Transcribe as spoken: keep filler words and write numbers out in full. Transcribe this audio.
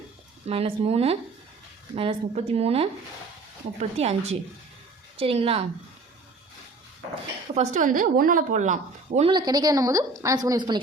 Minus மூணு, minus முப்பத்தி மூணு, முப்பத்தி அஞ்சு. சரிங்களா? இப்போ ஃபஸ்ட்டு வந்து ஒன்றில் போடலாம். ஒன்றில் கிடைக்கலன்னும் போது மைனஸ் மூணு யூஸ் பண்ணிக்கலாம்.